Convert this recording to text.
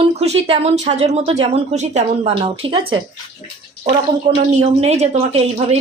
খুশি তেমন সাজোর মতো, যেমন খুশি তেমন বানাও, ঠিক আছে? ওরকম কোনো নিয়ম নেই যে তোমাকে এইভাবেই।